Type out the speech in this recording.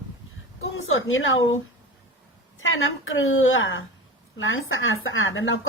กุ้งสดนี้เรา แช่น้ำเกลือ ล้างสะอาดสะอาดแล้วเราก็